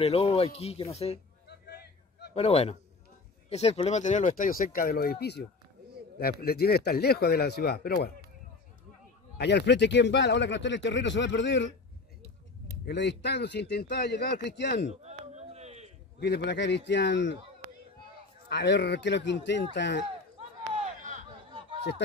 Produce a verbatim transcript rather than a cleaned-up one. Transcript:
Cobreloa, Iquique, no sé. Pero bueno, ese es el problema de tener los estadios cerca de los edificios. La, tiene que estar lejos de la ciudad, pero bueno. Allá al frente, ¿quién va? La bola que no está en el terreno se va a perder. En la distancia intentaba llegar Cristian. Viene por acá Cristian. A ver qué es lo que intenta. Se está